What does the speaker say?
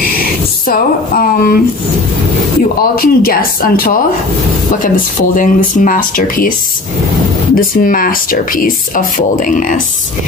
So, you all can guess until, look at this folding, this masterpiece of foldingness.